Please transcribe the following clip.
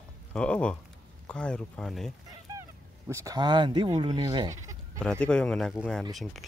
Oh, kae rupane. Wis ganti wulune wae. Berarti kaya ngene aku nganu sing.